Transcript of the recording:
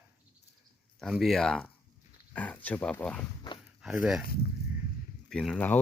담비야, 저 봐봐. 할배 비늘.